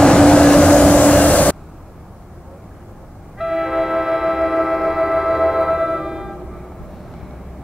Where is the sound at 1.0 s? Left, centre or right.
Left.